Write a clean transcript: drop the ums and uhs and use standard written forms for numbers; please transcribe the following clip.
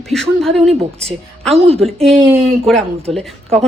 ভীষণভাবে উনি বকছে, আঙুল তোলে, এ করে আঙুল তোলে। কখন।